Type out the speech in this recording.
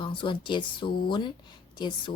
2 ส่วน 70 70